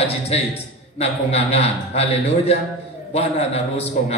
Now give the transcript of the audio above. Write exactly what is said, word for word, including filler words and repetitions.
Agitate na kung'ang'ana. Haleluya! Bwana anaruhusu kung'ang'ana.